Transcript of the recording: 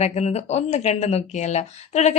നടക്കുന്നത് ഒന്ന് കണ്ടു നോക്കിയല്ലോ. തുടക്കം.